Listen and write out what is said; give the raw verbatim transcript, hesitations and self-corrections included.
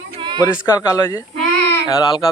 পরিষ্কার কালো যে। আর হালকা।